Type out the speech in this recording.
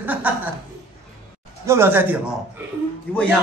要不要再点喽？你问一下。